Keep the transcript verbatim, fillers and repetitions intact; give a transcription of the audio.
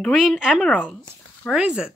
Green emerald. Where is it?